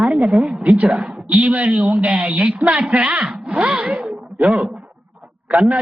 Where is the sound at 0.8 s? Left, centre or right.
Right.